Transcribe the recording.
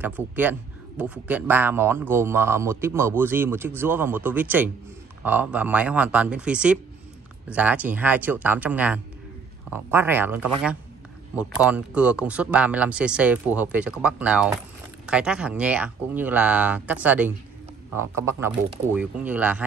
Cả phụ kiện, bộ phụ kiện 3 món gồm một típ mở buji, một chiếc rũa và một tô vít chỉnh. Đó, và máy hoàn toàn miễn phí ship. Giá chỉ 2.800.000. Đó, quá rẻ luôn các bác nhé. Một con cưa công suất 35cc phù hợp về cho các bác nào khai thác hàng nhẹ cũng như là cắt gia đình. Đó, các bác nào bổ củi cũng như là.